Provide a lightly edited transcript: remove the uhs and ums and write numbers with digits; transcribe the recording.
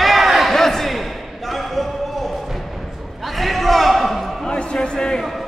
Jesse! That's it, bro! Nice, Jesse!